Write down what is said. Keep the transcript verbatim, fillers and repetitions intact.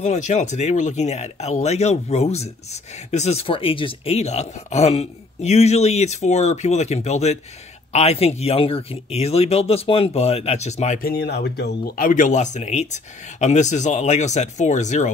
Welcome to the channel. Today we're looking at Lego Roses. This is for ages eight up. Um, usually it's for people that can build it. I think younger can easily build this one, but that's just my opinion. I would go I would go less than eight. Um, this is Lego set four zero.